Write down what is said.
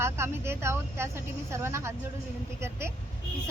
आम्ही देत आहोत. त्यासाठी मी सर्वांना हात जोडून विनंती करते की.